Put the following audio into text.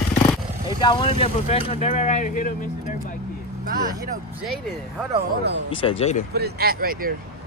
If y'all want to be a professional dirt bike rider, hit up Mr. Dirtbike Kid. Nah, hit up Jaden. Hold on, hold on. You said Jaden. Put his at right there.